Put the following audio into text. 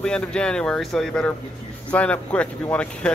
The end of January, so you better sign up quick if you want to